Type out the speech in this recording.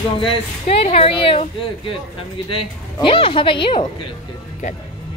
Going, guys? Good, how are you? Good, good. Having a good day? Yeah, how about you? Good, good. Good.